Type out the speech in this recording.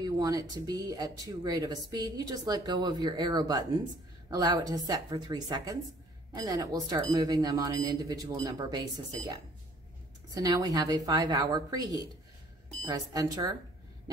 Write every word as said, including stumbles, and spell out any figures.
You want it to be at too great of a speed, you just let go of your arrow buttons, allow it to set for three seconds, and then it will start moving them on an individual number basis again. So now we have a five hour preheat. Press enter.